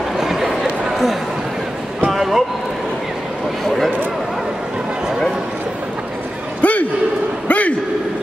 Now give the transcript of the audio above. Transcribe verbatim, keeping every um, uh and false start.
All right, rope. All right. All right. P B.